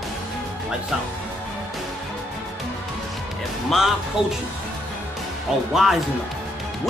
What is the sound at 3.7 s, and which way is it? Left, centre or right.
Speech, centre.